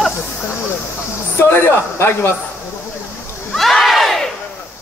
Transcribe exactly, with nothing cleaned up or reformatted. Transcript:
それでは参ります。